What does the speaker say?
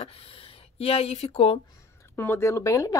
E aí ficou um modelo bem legal.